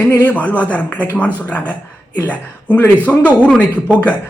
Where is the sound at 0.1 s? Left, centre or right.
Left.